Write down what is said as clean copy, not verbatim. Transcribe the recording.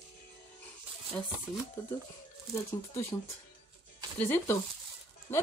Assim, tudo cuidadinho, tudo junto. Trezentão. Não é